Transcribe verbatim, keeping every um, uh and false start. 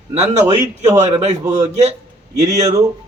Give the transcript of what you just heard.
ನನ್ನ ವೈಯಕ್ತಿಕವಾಗಿ ರಮೇಶ್ ಬಗ್ಗೆ ಹಿರಿಯರು.